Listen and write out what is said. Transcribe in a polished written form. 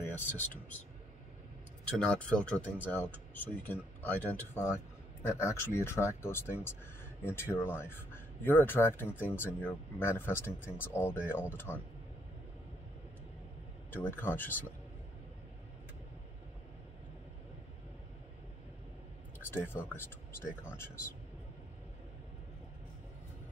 Systems to not filter things out so you can identify and actually attract those things into your life. You're attracting things and you're manifesting things all day, all the time. Do it consciously. Stay focused, stay conscious.